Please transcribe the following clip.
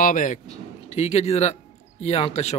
है, ठीक है जी। ज़रा ये आँख का शौक।